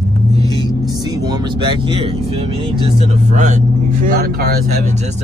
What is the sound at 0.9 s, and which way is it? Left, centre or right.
Speech, centre.